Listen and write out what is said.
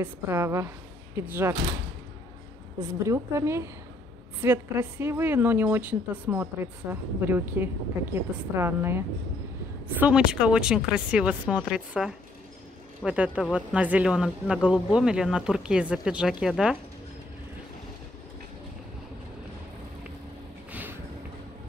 Справа пиджак с брюками. Цвет красивый, но не очень-то смотрится. Брюки какие-то странные. Сумочка очень красиво смотрится. Вот это вот на зеленом, на голубом или на туркезе пиджаке, да?